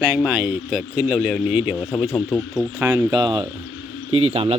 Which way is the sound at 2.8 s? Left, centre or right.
Centre.